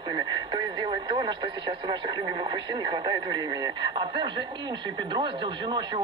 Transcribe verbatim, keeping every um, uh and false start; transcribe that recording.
То есть делать то, на что сейчас у наших любимых мужчин не хватает времени. А це вже інший підрозділ жіночого.